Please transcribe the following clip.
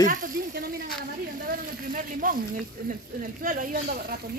Ratos dicen que no miran al amarillo, andaban en el primer limón, en el suelo, ahí anda ratoneando.